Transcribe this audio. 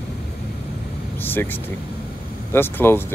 60. Let's close this.